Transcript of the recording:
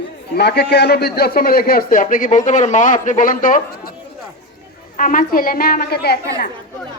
মাকে কেন বৃদ্ধাশ্রমে রেখে আসছে আপনি কি বলতে পারেন? মা, আপনি বলেন তো। আমার ছেলে মেয়ে আমাকে দেখে না।